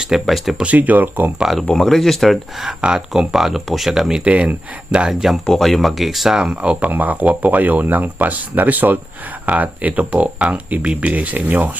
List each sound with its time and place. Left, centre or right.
0.3 s speech: centre
0.6 s speech: right
1.6 s speech: centre
4.2 s speech: right
5.0 s speech: centre
6.4 s speech: right